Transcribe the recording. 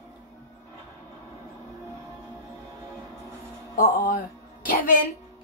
Uh-oh. Kevin!